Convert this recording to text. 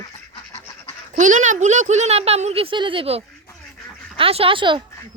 খুইলো না, বুলো খুইলো না আব্বা, মুরগি চলে যাবো। আসো আসো।